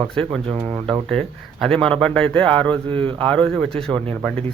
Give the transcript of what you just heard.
బాక్సే కొంచెం డౌటే. అదే మన బండి అయితే ఆ రోజే వచ్చేసేవాడిని నేను బండి.